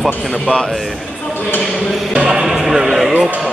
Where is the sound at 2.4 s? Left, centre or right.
Centre.